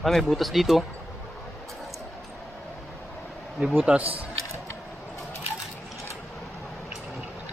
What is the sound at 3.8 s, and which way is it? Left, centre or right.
Speech, right.